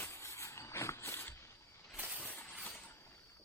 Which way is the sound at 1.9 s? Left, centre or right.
Right.